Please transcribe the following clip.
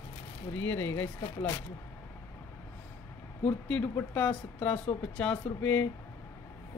और ये रहेगा इसका प्लाजो। कुर्ती दुपट्टा 1750 रुपये।